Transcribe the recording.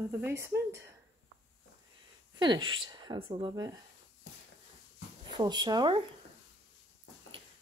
The basement finished, has a little bit full shower.